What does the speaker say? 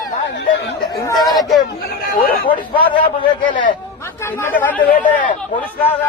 நான் இந்த எனக்கு ஒரு போலீஸ் பாதுகாப்பு கேட்கல. என்னட்ட வந்து கேட்டேன் போலீஸ்.